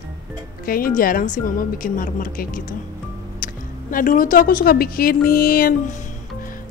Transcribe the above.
Kayaknya jarang sih mama bikin marmer kayak gitu. Nah dulu tuh aku suka bikinin.